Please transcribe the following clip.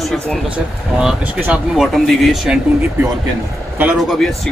Chiffon का sir, और इसके साथ में बॉटम दी गई है शैंटून की प्योर के अंदर। कलर होगा भैया।